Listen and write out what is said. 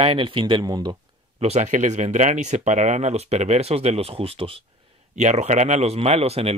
En el fin del mundo. Los ángeles vendrán y separarán a los perversos de los justos, y arrojarán a los malos en el